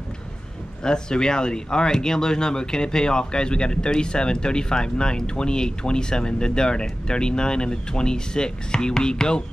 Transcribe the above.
That's the reality. All right, gambler's number. Can it pay off, guys? We got a 37, 35, 9, 28, 27, the dirty, 39, and the 26. Here we go.